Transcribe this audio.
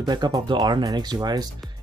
Backup of the Honor 9X device.